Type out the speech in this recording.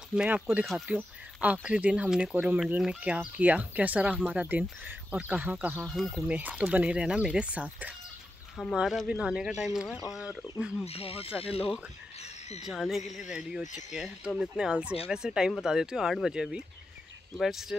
मैं आपको दिखाती हूँ आखिरी दिन हमने कोरोमंडल में क्या किया, कैसा रहा हमारा दिन और कहाँ कहाँ हम घूमे। तो बने रहना मेरे साथ। हमारा भी नहाने का टाइम हुआ है और बहुत सारे लोग जाने के लिए रेडी हो चुके हैं, तो हम इतने आलसी हैं। वैसे टाइम बता देती हूँ, 8 बजे अभी, बट।